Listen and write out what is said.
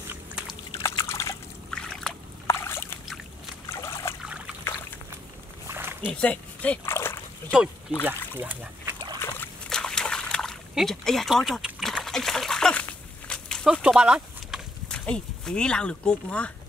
នេះសេសេ ជួយយ៉ាយ៉ាយ៉ា អីយ៉ាចោចោ ចុះជាប់បាត់ហើយ។ អីឡើងលើគោកមក។